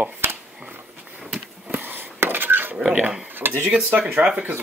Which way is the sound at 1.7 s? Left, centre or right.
Right.